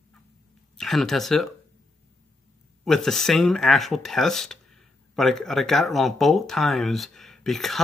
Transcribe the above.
I had to test it with the same actual test, but I got it wrong both times because.